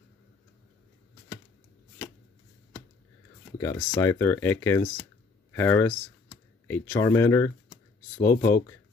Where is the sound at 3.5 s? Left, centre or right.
Centre.